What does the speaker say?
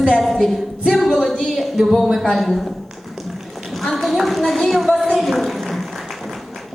Мистецтві. Цим володіє Любов Михайлівна. Антонюк Надію Васильівну.